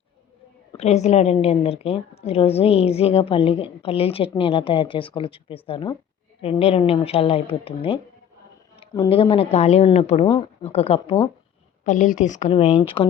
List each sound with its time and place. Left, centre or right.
0.7 s a woman's voice: left